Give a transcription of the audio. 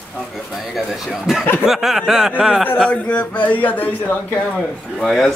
I'm good, man. You got that shit on camera. That all good, man. You got that shit on camera. Why?